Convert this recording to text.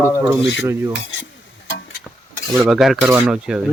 થોડું મિત્રો જુઓ, આપણે વઘાર કરવાનો છે હવે.